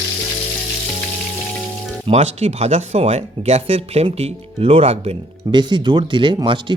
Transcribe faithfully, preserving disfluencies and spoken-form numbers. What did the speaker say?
মাছটি ভাজার সময় গ্যাসের ফ্লেমটি লো রাখবেন, বেশি জোর দিলে মাছটি।